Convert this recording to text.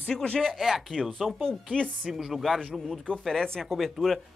5G é aquilo, são pouquíssimos lugares no mundo que oferecem a cobertura